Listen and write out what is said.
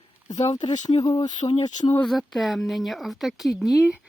завтрашнього сонячного затемнення. А в такі дні.